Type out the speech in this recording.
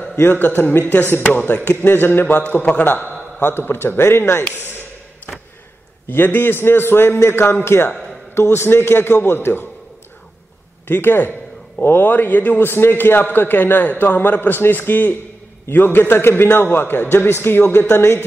यह कथन मिथ्या सिद्ध होता है। कितने जन ने बात को पकड़ा? हाथ ऊपर चढ़। Very nice. यदि इसने स्वयं ने काम किया तो उसने किया क्यों बोलते हो? ठीक है। और यदि उसने किया आपका कहना है तो हमारा प्रश्न इसकी योग्यता के बिना हुआ क्या? जब इसकी योग्यता नहीं थी।